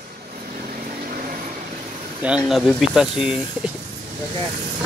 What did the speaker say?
Yang ngabibita si.